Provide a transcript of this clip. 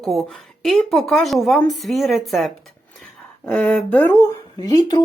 І покажу вам свій рецепт. Беру літру.